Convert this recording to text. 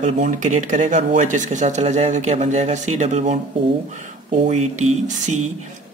Bond create करेगा और वो OH इसके साथ चला जाएगा, क्या बन जाएगा C double bond O OET C।